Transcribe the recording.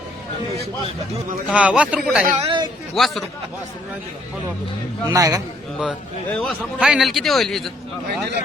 हा, वासरू कुठं आहे? वासरू नाही का? बर, फायनल किती होईल हिचं?